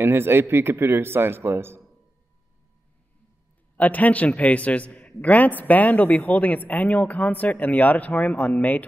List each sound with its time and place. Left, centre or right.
0.0 s speech: right
3.7 s a man's voice: left